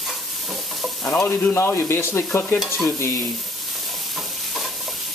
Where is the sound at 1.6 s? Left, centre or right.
Left.